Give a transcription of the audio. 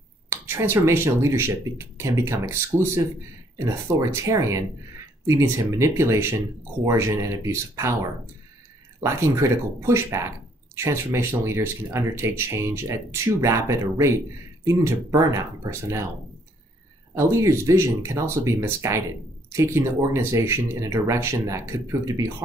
Transformational leadership can become exclusive and authoritarian, leading to manipulation, coercion, and abuse of power. Lacking critical pushback, transformational leaders can undertake change at too rapid a rate, leading to burnout in personnel. A leader's vision can also be misguided, taking the organization in a direction that could prove to be